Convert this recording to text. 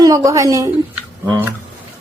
Maguhan eh. Oh.